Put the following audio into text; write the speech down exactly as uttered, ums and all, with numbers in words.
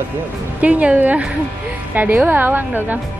Chứ như đà điểu đâu ăn được đâu.